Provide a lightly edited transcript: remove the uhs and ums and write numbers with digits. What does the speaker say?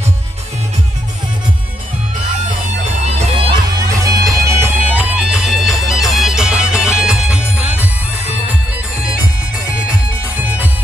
(no speech)